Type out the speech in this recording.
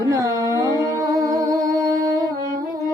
না।